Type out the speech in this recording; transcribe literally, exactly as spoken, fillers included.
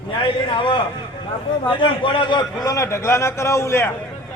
ન્યાય લઈને આવે. જેમ ગોડા તો ફૂલોના ઢગલા ના કરાવું લ્યા.